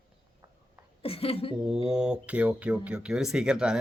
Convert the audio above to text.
Okay okay okay okay, ഒരു സീക്രട്ടാണ്.